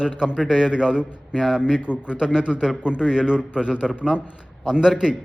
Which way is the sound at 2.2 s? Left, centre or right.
Centre.